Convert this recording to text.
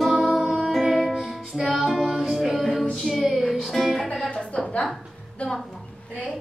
Mare, steaua strălucește. Gata, gata, stop, da? Dăm acum. 3.